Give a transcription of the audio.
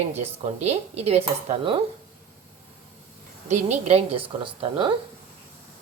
Grind చేసుకోండి. ఇది వేసేస్తాను. దీన్ని గ్రైండ్ చేసుకొని వస్తాను.